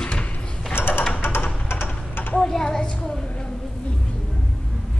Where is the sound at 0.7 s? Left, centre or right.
Left.